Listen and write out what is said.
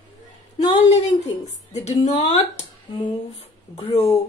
Non-living things, they do not move, grow.